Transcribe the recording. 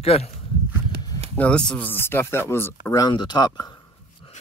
Good. Now this was the stuff that was around the top.